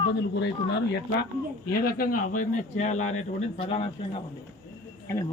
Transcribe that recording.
ఇబ్బందులు గురవుతున్నారు, ఎట్లా ఏ రకంగా అవేర్నెస్ చేయాలా అనేటువంటిది ప్రధాన అంశంగా ఉంది. కానీ.